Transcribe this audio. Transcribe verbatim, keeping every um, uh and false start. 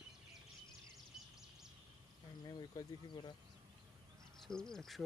Memory কয় GB ভরা? একশো।